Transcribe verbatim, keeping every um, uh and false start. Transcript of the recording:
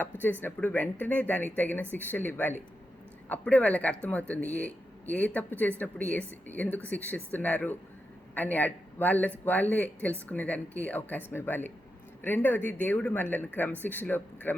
తప్పు చేసినప్పుడు వెంటనే దానికి తగిన శిక్షలు ఇవ్వాలి. అప్పుడే వాళ్ళకి అర్థమవుతుంది ఏ ఏ తప్పు చేసినప్పుడు ఏ ఎందుకు శిక్షిస్తున్నారు అని వాళ్ళ వాళ్ళే తెలుసుకునేదానికి అవకాశం ఇవ్వాలి. రెండవది, దేవుడు మనల్ని క్రమశిక్షలో క్రమ.